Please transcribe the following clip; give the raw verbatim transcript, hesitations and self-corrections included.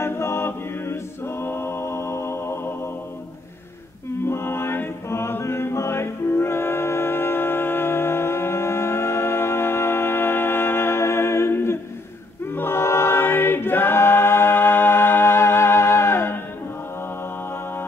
Love you so. My father, my friend, my dad.